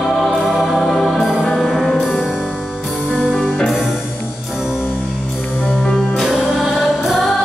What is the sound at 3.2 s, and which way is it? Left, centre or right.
Music, centre.